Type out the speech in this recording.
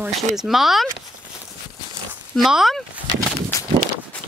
Where she is. Mom? Mom?